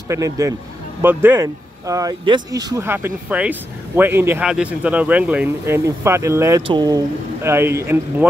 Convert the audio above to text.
Suspended then. But then this issue happened first, wherein they had this internal wrangling, and in fact it led to one.